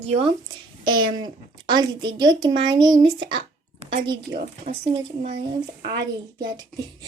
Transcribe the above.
Diyor. Ali de diyor ki "My name is Ali" diyor. Aslında "My name is Ali" gerçekten.